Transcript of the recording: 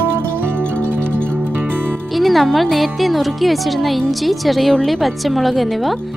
ഇനി നമ്മൾ നേരത്തെ നുറുക്കി വെച്ചിരുന്ന ഇഞ്ചി, ചെറിയ ഉള്ളി, പച്ചമുളക് എന്നിവ